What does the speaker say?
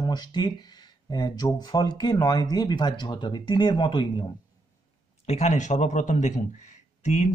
সমষ্টির যোগফলকে 9 দিয়ে বিভাজ্য হতে হবে, 3-এর মতোই নিয়ম। এখানে সর্বপ্রথম দেখুন 3।